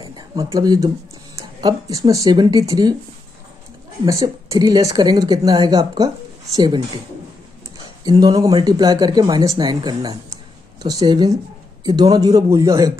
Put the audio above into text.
मतलब ये जो अब इसमें 73 में से 3 लेस करेंगे तो कितना आएगा आपका 70। इन दोनों को मल्टीप्लाई करके -9 करना है, तो 7, ये दोनों जीरो भूल जाओ।